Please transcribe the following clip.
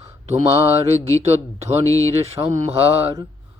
তোমার গীতধ্বনির সম্ভার।